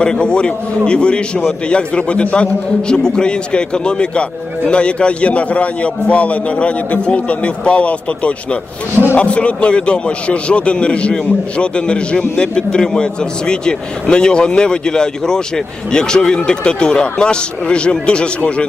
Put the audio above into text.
Переговорів і вирішувати, як зробити так, щоб українська економіка, яка є на грані обвалу, на грані дефолта, не впала остаточно. Абсолютно відомо, що жоден режим не підтримується в світі, на нього не виділяють гроші, якщо він диктатура. Наш режим дуже схожий.